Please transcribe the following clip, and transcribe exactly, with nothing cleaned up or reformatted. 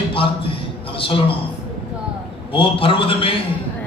பார்த்து நம்ம சொல்லணும், ஓ பர்வதமே.